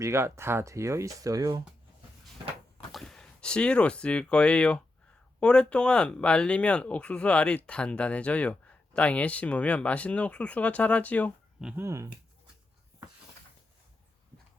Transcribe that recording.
준비가 다 되어 있어요. 씨로 쓸 거예요. 오랫동안 말리면 옥수수 알이 단단해져요. 땅에 심으면 맛있는 옥수수가 자라지요.